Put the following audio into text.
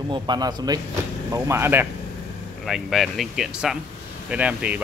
Mua Panasonic mẫu mã đẹp, lành bền, linh kiện sẵn. Bên em thì.